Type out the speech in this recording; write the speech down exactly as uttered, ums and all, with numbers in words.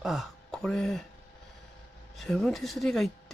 あ、これ、セブンティスリーがいってん。